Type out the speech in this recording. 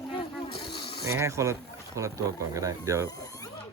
นี่ให้คนละตัวก่อนก็ได้ เดี๋ยว